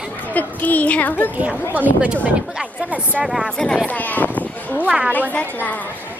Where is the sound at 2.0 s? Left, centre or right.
Centre.